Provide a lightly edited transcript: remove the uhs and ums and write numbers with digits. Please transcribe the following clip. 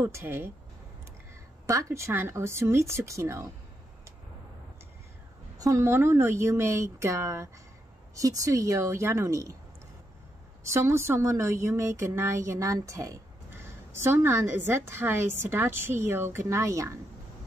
Te Bakuchan o Sumitsuki no. Honmono no yume ga hitsuyou ya no ni. Somosomo no yume ga nai ya nante. Sonnan zettai sadachi yo ga nai yan.